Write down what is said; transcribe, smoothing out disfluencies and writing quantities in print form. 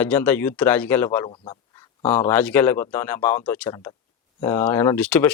మధ్యంతా youth రాజకీయాల్లో పాల్గొంటున్నారు. రాజకీయాల్లోకి వద్దామనే భావంతో వచ్చారంట. ఏమైనా డిస్ట్రిబ్యూషన్.